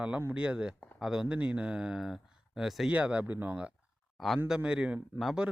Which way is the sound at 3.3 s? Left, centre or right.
Right.